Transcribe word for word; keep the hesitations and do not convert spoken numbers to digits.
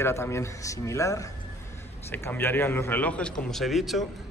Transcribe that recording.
Era también similar. Se cambiarían los relojes, como os he dicho.